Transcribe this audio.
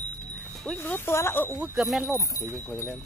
อุ้ย รู้ตัวแล้ว เออ อุ้ย เกือบแม่นล้ม เฮ้ย เป็นคนจะเล่น